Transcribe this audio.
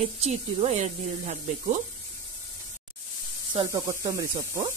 ಹೆಚ್ಚಿ ಇಟ್ಟಿರುವ 2 ನೀರುಳ್ಳಿ ಹಾಕಬೇಕು. ಸ್ವಲ್ಪ ಕೊತ್ತಂಬರಿ ಸೊಪ್ಪು.